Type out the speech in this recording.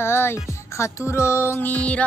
Khaturong.